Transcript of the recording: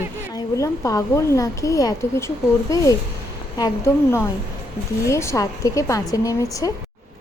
আমি বললাম পাগল নাকি, এত কিছু করবে? একদম নয়। দিয়ে 7 থেকে 5-এ নেমেছে।